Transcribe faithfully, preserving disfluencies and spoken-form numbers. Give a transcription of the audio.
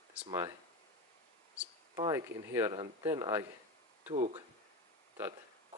There's my spike in here, and then I took that.